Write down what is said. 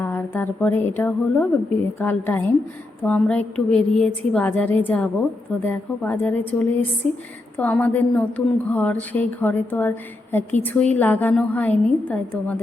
আর তারপরে এটা হলো বিকাল টাইম, তো আমরা একটু বেরিয়েছি, বাজারে যাব। তো দেখো বাজারে চলে এসেছি। তো আমাদের নতুন ঘর, সেই ঘরে তো আর কিছুই লাগানো হয়নি, তাই তোমাদের।